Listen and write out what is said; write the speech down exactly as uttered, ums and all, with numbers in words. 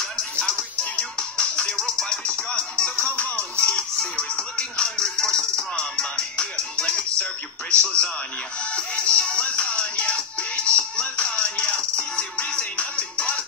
Done. I review you zero five is gone. So come on, T-Series, looking hungry for some drama. Here, let me serve you bitch lasagna. Bitch lasagna, bitch lasagna. T-Series ain't nothing but.